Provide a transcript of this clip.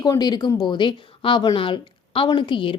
கொண்டிருக்கும் போதே அவனால் அவனுக்கு.